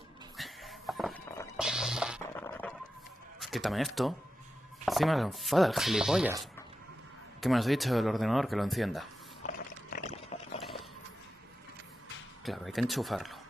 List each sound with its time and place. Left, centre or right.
0.4 s music: centre
2.3 s a sound: centre
3.3 s speech: centre
7.3 s speech: centre
9.5 s water: left
12.4 s speech: centre